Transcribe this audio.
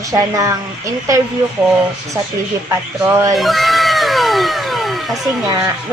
Siya ng interview ko sa TV Patrol. Kasi nga,